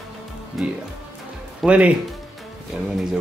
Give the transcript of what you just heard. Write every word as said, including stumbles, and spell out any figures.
Yeah. Lenny. Yeah, Lenny's over.